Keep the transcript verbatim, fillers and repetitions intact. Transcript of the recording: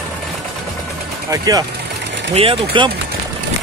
Aqui, ó. Mulher do campo.